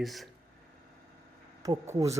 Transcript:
По кузову.